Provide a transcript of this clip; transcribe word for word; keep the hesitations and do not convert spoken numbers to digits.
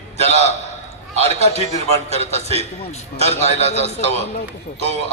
त्याला आडकाठी निर्माण करत असेल तर नाईलाजास्तव तो.